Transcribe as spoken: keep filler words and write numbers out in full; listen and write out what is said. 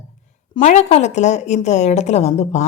மழை காலத்தில் இந்த இடத்துல வந்து.